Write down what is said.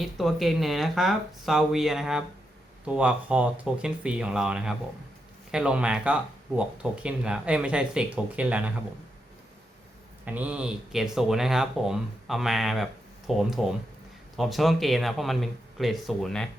ตัวเก่งเนี่ยนะครับซาเวียนะครับ ตัว call token ฟรีของเรานะครับผม แค่ลงมาก็บวกโทเค็นแล้ว เอ้ยไม่ใช่เสกโทเค็นแล้วนะครับผม อันนี้เกรด0นะครับผมเอามาแบบโถมโถมโถมช่วงเกมนะ เพราะมันเป็นเกรด0นะ